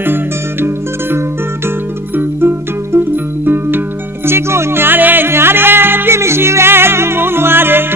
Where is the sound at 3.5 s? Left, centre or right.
Right.